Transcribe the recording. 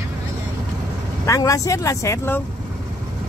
Đang la sét luôn.